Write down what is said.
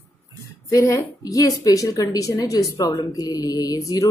फिर है ये स्पेशल कंडीशन है जो इस प्रॉब्लम के लिए ली गई है, 0।